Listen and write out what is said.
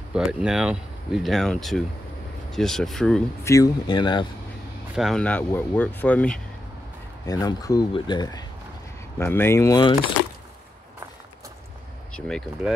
But now we down to just a few, and I've found out what worked for me, and I'm cool with that. My main ones, Jamaican Black.